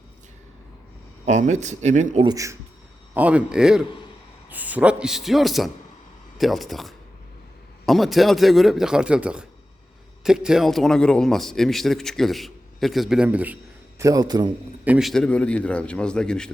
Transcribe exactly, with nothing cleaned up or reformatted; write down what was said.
Ahmet Emin Oluç. Abim eğer surat istiyorsan T altı tak. Ama T altıya göre bir de kartel tak. Tek T altı ona göre olmaz. Emişleri küçük gelir. Herkes bilen bilir. T altının emişleri böyle değildir abicim. Az daha geniştir.